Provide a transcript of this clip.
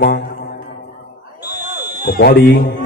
Kembali.